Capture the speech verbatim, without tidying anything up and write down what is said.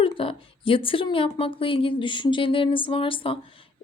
Burada yatırım yapmakla ilgili düşünceleriniz varsa.